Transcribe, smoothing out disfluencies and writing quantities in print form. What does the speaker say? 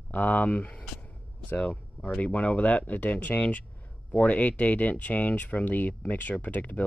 So already went over that. It didn't change. 4 to 8 day didn't change from the mixture predictability.